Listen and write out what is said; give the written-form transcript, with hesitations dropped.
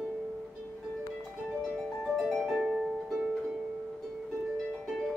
(no speech)